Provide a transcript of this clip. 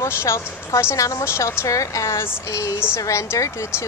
Carson Animal Shelter as a surrender due to